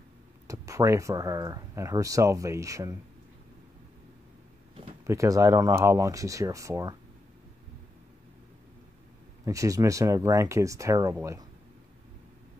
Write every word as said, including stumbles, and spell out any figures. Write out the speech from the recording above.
To pray for her and her salvation. Because I don't know how long she's here for. And she's missing her grandkids terribly.